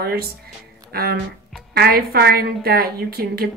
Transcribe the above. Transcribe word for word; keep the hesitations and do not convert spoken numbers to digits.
Um, I find that you can get